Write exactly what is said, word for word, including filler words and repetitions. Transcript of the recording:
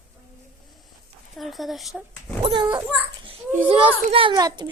Arkadaşlar. O da lan. Yüzüme su damlattım.